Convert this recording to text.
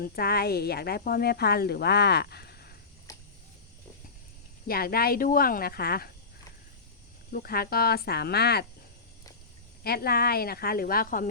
นใจอยากได้พ่อแม่พันธุ์หรือว่า อยากได้ด้วงนะคะ ลูกค้าก็สามารถ add ไลน์นะคะ หรือว่าคอม